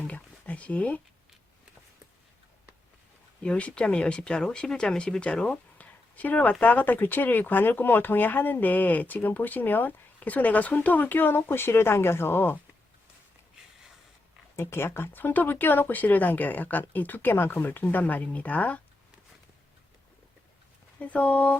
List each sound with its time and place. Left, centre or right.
0.1 s a sound: left
3.4 s speech: centre; by 12.5 s left
14.6 s speech: left
21.0 s speech: left